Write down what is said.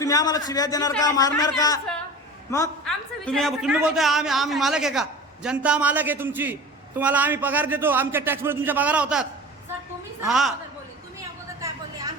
तुम्ही आम्हाला शिव्या देणार का, मारणार का? मग तुम्ही बोलताय आम्ही मालक आहे का? जनता मालक आहे तुमची. तुम्हाला आम्ही पगार देतो, आमच्या टॅक्समुळे तुमच्या पगार होतात. सर, तुम्ही हा. अगोदर बोलले, तुम्ही अगोदर काय बोलले?